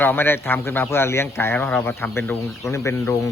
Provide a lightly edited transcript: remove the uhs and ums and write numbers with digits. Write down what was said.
เราไม่ได้ทำขึ้นมาเพื่อเลี้ยงไก่เนาะเรามาทำเป็นโรงตรงนี้เป็นโรง